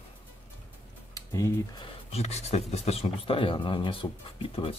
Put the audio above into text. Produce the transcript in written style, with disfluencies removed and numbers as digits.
И жидкость, кстати, достаточно густая, она не особо впитывается.